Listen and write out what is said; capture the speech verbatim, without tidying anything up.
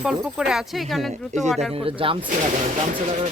অল্প করে আছে, এখানে দ্রুত অর্ডার করবেন। জাম সেলা করা, জাম সেলা করা।